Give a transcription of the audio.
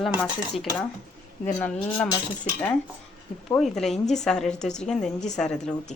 நல்லா மசிச்சிக்கலாம். இது நல்லா மசிச்சிட்டேன். இப்போது இதில் இஞ்சி சாறு எடுத்து வச்சுருக்கேன். இந்த இஞ்சி சாறு இதில் ஊற்றி.